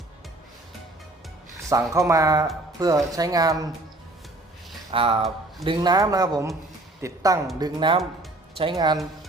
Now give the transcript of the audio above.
สั่งเข้ามาเพื่อใช้งาน ดึงน้ำนะครับผมติดตั้งดึงน้ำใช้งาน